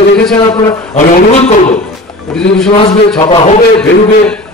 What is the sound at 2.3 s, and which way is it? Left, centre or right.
Speech, centre.